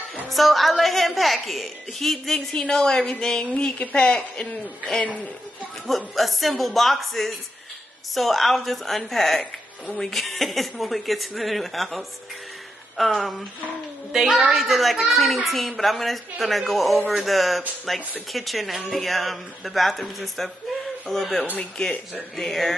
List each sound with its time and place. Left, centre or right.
0.3 s a woman's voice: centre
2.5 s speech: left
5.9 s a woman's voice: centre
14.1 s speech: centre
14.6 s a woman's voice: centre